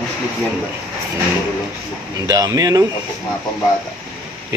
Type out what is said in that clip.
Sleeve yan ba? Puro long sleeve. Ang dami, ano? Opo, mga pambata.